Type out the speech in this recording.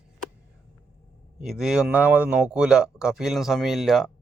ഇത് ഒന്നാമത് നോക്കൂല, കഫീലിനും സമയമില്ല.